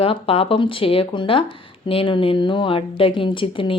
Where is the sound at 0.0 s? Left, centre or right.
Left.